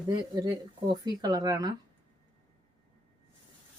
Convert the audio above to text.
ഇത് ഒരു കോഫി കളറാണ്.